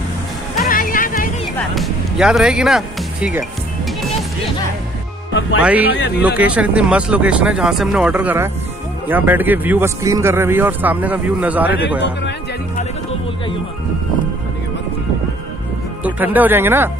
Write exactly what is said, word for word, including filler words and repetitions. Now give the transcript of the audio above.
याद रहेगी ना? ठीक है भाई। लोकेशन इतनी मस्त लोकेशन है जहाँ से हमने ऑर्डर करा है। यहाँ बैठ के व्यू बस क्लीन कर रहे हैं भैया, और सामने का व्यू नज़ारे देखो यार। तो ठंडे हो जाएंगे ना।